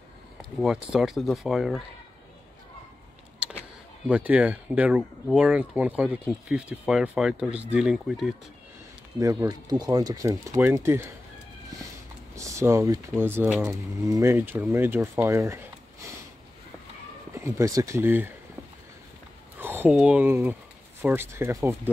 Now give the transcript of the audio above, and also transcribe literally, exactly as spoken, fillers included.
What started the fire. But yeah, there weren't one hundred fifty firefighters dealing with it. There were two hundred twenty. So it was a major, major fire. Basically, whole first half of the